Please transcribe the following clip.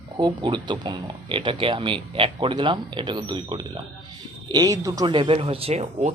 খুব গুরুত্বপূর্ণ। এটাকে আমি 1 করে দিলাম, এটাকে 2 করে দিলাম। এই দুটো লেভেল হচ্ছে।